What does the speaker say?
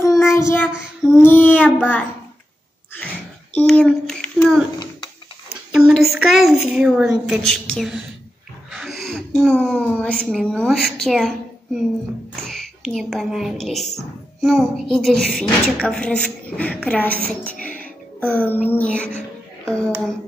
Небо и, ну, и морские звездочки. Ну, осьминожки мне понравились. Ну, и дельфинчиков раскрасить мне.